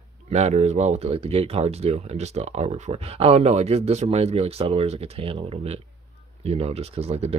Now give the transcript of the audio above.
matter as well with it, like the gate cards do, and just the artwork for it. I don't know. I guess this reminds me of like Settlers of Catan a little bit, you know, just because like the